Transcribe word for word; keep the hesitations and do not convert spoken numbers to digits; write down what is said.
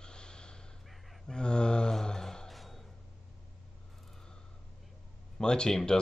Uh, my team does.